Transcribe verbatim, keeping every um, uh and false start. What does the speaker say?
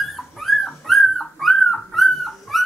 (no speech)